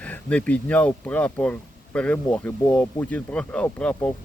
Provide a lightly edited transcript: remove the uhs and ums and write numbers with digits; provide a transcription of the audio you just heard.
Не підняв прапор перемоги, бо Путін програв, прапор.